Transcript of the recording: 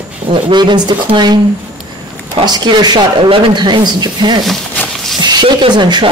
Ravens decline. Prosecutor shot 11 times in Japan. Sheikh is on trial.